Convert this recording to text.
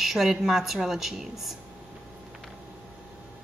Shredded mozzarella cheese.